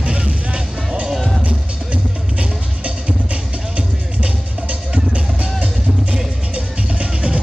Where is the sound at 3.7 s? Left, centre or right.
Right.